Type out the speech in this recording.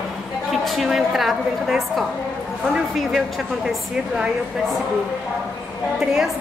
Que tinham entrado dentro da escola. Quando eu vim ver o que tinha acontecido, aí eu percebi três.